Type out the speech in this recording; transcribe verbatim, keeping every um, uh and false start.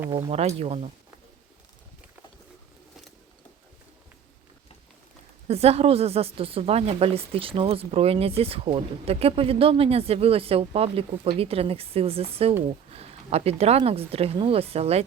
Району. Загроза застосування балістичного озброєння зі Сходу. Таке повідомлення з'явилося у пабліку Повітряних сил З С У, а під ранок здригнулося ледь.